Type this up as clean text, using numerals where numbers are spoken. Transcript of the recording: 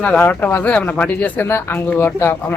12টা বাজে, আমরা বাড়ি গেছে না আঙ্গুর ঘরটা।